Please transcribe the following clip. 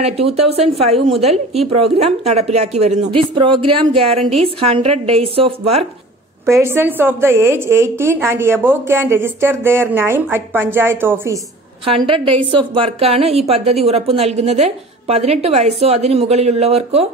2005 മുതൽ ഈ പ്രോഗ്രാം നടപ്പിലാക്കി വരുന്നു. This programme guarantees 100 days of work. Persons of the age 18 and above can register their name at panchayat office. 100 days of വർക്കാണ് ഈ പദ്ധതി ഉറപ്പു നൽകുന്നത്. 18 വയസ്സോ അതിനു മുകളിലുള്ളവർക്കോ.